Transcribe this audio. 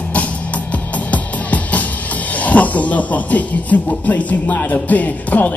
Buckle up, I'll take you to a place you might have been. Call it.